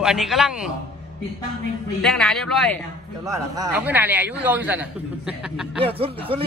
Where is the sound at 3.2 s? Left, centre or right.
Centre.